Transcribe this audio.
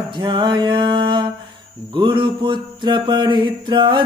Guruputra Paritra.